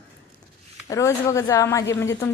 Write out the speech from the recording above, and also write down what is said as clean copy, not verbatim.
रोज बघत जा माझे, म्हणजे.